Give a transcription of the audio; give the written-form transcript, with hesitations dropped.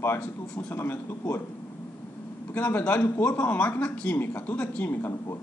Parte do funcionamento do corpo. Porque, na verdade, o corpo é uma máquina química, tudo é química no corpo.